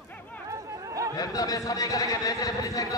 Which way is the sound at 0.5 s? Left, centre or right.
Right.